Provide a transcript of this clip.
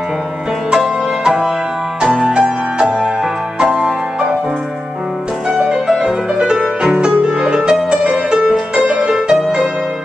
(no speech)